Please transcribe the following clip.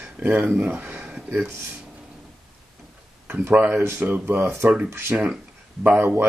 And it's comprised of 30% by weight.